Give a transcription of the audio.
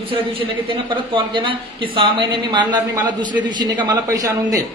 दुसऱ्या दिवशी लगेच त्यानं परत कॉल केला की 6 महिने मी मानणार नाही, मला दुसऱ्या दिवशी नाही का मला पैसे आणून दे.